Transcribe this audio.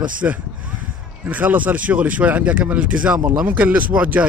بس نخلص الشغل شوي، عندي كمان التزام والله، ممكن الأسبوع الجاي.